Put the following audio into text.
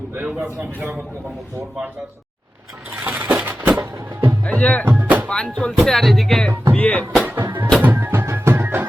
এই যে পান চলছে আর এদিকে বিয়ে।